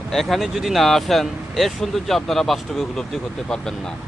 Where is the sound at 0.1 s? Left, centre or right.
Centre.